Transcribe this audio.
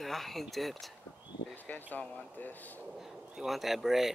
No, he dipped. These guys don't want this. They want that bread.